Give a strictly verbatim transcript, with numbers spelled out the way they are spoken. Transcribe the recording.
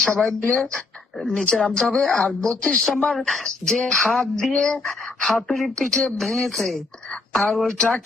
সবাই মিলে নিচে নামতে হবে। আর বত্রিশ নম্বর যে হাত দিয়ে হাতুড়ি পিঠে ভেঙেছে আর ওই ট্রাক।